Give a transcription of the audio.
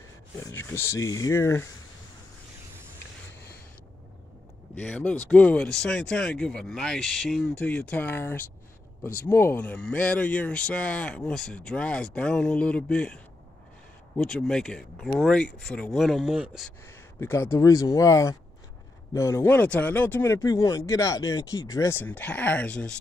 As you can see here. Yeah, it looks good. At the same time, give a nice sheen to your tires. But it's more on the mattier side once it dries down a little bit, which will make it great for the winter months. Because the reason why, now in the wintertime, don't too many people want to get out there and keep dressing tires and